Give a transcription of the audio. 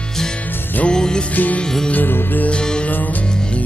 I know you feel a little bit lonely.